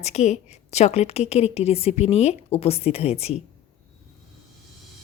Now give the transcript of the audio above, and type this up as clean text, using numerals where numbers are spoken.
আজকে চকলেট কেকের একটি রেসিপি নিয়ে উপস্থিত হয়েছি।